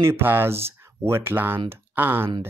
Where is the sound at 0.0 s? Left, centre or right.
Right.